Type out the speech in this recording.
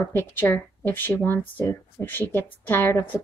Picture if she wants to, if she gets tired of the